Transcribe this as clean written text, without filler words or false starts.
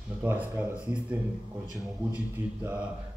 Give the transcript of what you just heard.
Na to SCADA sistem koji će omogućiti da